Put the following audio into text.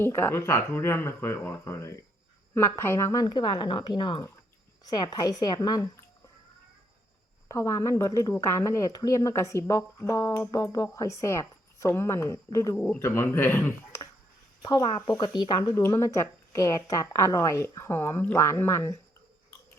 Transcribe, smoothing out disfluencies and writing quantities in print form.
นี่ก็ รสชาติทุเรียนไม่เคยออกเท่าไหร่ มักไผมักมันคือว่าล่ะเนาะพี่น้องแซ่บไผแซ่บมัน เพราะว่ามันเบิดฤดูกาลมาแล้วทุเรียนมันก็สิบ่ค่อยแซ่บสมมันฤดู แต่มันแพง เพราะว่าปกติตามฤดูมันจะแก่จัดอร่อยหอมหวานมัน